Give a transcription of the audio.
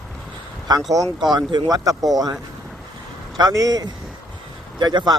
ทางโค้งก่อนถึงวัดตะโปฮะ เช้านี้ อยากจะฝาก